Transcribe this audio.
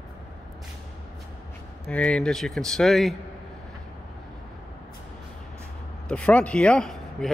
And as you can see, the front here, we